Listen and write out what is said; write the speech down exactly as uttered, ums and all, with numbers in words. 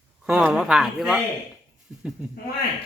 ห่อมาผากที่บ่ ไม่